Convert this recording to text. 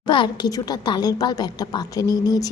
এবার কিছুটা তালের পাল্প একটা পাত্রে নিয়ে নিয়েছি।